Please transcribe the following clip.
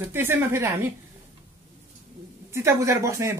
त्यसैमा फेरि हामी चित्त बुझाएर बस्ने।